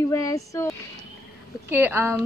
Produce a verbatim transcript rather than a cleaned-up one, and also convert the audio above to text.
So okay, um.